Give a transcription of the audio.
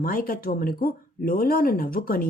అమాయకత్వమునకు లోలోన నవ్వుకొని.